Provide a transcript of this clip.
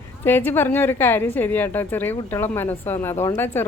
ചേച്ചി പറഞ്ഞ ഒരു കാര്യം ശരിയാട്ടോ, ചെറിയ കുട്ടികളെ മനസ്സാണ്. അതുകൊണ്ടാണ്.